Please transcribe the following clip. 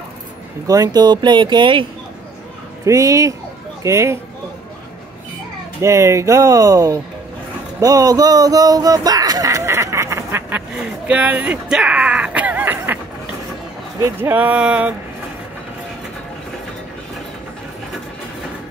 We're going to play, okay? 3, okay. There you go. Go, go, go, go. Got it. Good job.